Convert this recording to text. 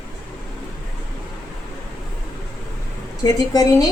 જેથી કરીને.